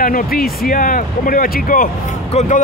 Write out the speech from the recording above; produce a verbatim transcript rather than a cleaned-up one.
La noticia, ¿cómo le va, chicos? Con toda